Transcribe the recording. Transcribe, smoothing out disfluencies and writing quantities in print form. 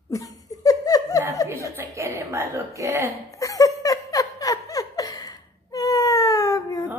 Minha filha tá querendo mais o quê? Ah, meu